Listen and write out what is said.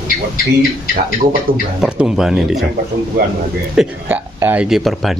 Wedi. Gak, engko pertumbuhan. Pertumbuhan ini, Dik. Pertumbuhan oke. Kak, ah, iki perbandingan.